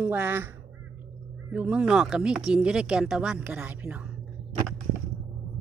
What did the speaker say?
ว่า อยู่เมืองนอกก็มีกินอยู่ได้แกนตะวันก็ได้พี่น้อง